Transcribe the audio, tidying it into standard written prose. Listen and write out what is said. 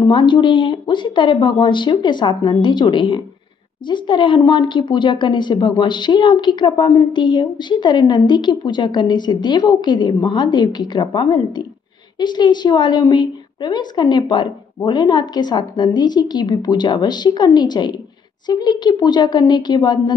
हनुमान जुड़े हैं, उसी तरह भगवान शिव के साथ नंदी जुड़े हैं। जिस तरह हनुमान की पूजा करने से भगवान श्री राम की कृपा मिलती है, उसी तरह नंदी की पूजा करने से देवों के देव महादेव की कृपा मिलती। इसलिए शिवालयों में प्रवेश करने पर भोलेनाथ के साथ नंदी जी की भी पूजा अवश्य करनी चाहिए। शिवलिंग की पूजा करने के बाद।